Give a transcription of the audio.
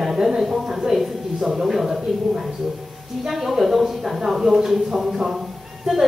人们通常对自己所拥有的并不满足，即将拥有东西感到忧心忡忡。这个。